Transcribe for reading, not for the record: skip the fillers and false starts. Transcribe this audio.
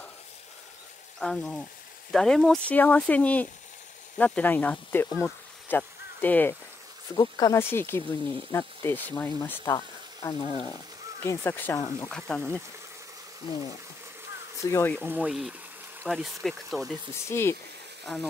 誰も幸せになってないなって思っちゃって、すごく悲しい気分になってしまいました。原作者の方のね、もう強い思いはリスペクトですし、